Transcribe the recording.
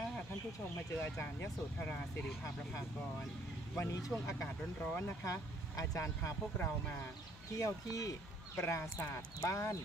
ท่านผู้ชมมาเจออาจารย์ยโสธราสิริภาประภากร วันนี้ช่วงอากาศร้อนๆนะคะ อาจารย์พาพวกเรามาเที่ยวที่ปราสาทบ้าน